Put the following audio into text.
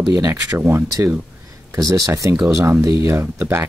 Be an extra one too, because this I think goes on the back.